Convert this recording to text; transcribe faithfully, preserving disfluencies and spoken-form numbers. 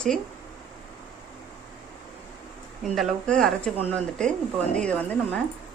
இந்த அளவுக்கு அரைச்சி கொண்டு வந்துட்டு இப்போ வந்து இதை வந்து நம்ம